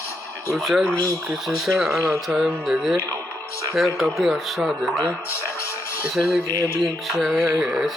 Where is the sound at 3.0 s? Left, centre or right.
Left.